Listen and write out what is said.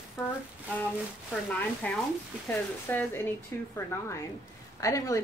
for 9 pounds because it says any 2 for 9. I didn't really